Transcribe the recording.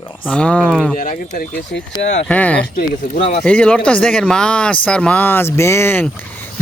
হ্যাঁ। এই যে লড়তাছে দেখেন, মাছ আর মাছ, ব্যাং।